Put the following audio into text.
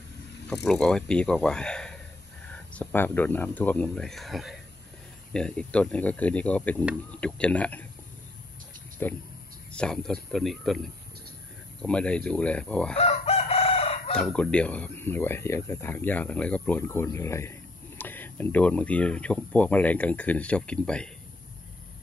ก็ปลูกเอาไว้ปีกว่าๆสภาพโดนน้ำท่วมน้ำอะไร เนี่ยอีกต้นนึงก็คือนี่ก็เป็นจุกชนะ ต้น สามต้นต้นนี้ต้นหนึ่ง ก็ไม่ได้ดูแลเพราะว่า ทำคนเดียวครับไม่ไหวเดี๋ยวจะถางหญ้าอะไรก็ปลวนโคนอะไร มันโดนบางทีช่วงพวกแมลงกลางคืนชอบกินใบ